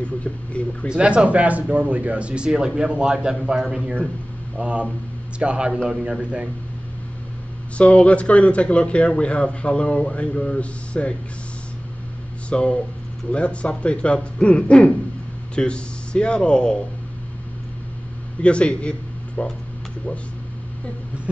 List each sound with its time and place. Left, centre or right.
0.0 s speech: left
0.8 s a man's voice: centre
4.6 s speech: right
5.9 s a man's voice: centre
7.7 s speech: left
12.4 s speech: left
18.4 s a man's voice: left